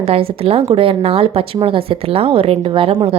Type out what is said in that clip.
வெங்காயம் சேர்த்துடலாம். கூட 4 பச்சை மிளகாய் சேர்த்துடலாம். ஒரு 2 வர மிளகாய்.